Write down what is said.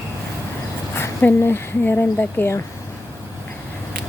പിന്നെ വേറെ എന്തൊക്കെയാണ്?